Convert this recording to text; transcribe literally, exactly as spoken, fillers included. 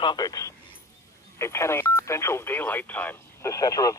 Tropics. At ten A M Central Daylight Time, the center of